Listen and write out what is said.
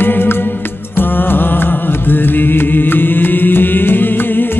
ආදරේ.